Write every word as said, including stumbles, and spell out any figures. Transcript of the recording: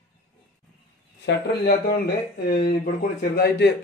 Shutter ഇല്ലാത്തതുകൊണ്ട് ഇവിടെ കൂടെ ചെറുതായിട്ട്.